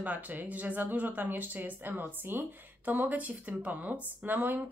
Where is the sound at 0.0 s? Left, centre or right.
Right.